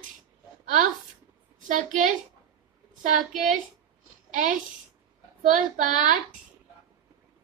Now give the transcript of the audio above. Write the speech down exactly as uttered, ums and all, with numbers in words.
Of circle, circle, S for part.